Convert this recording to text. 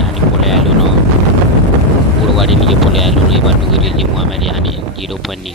ପଲେଇ ଆଇଲୁନ, ବୁଡ଼ବାଡ଼ି ନିକେ ପଲେଇ ଆଇଲୁନ। ଇ ବାଟୁ କରି ଯିମୁ ଆମେ ଇହାନି ଜିରୋ ପଏଣ୍ଟ।